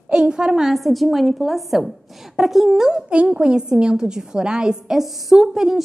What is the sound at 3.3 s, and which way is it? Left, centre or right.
A woman's voice, right.